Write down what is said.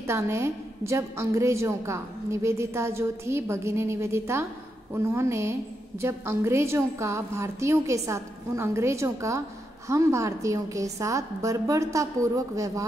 ने जब अंग्रेजों का, निवेदिता जो थी भगिनी निवेदिता, उन्होंने जब अंग्रेजों का भारतीयों के साथ, उन अंग्रेजों का हम भारतीयों के साथ बर्बरतापूर्वक व्यवहार।